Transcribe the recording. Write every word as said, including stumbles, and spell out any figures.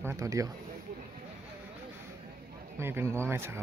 มาตัวเดียว นี่เป็นงัวแม่สาว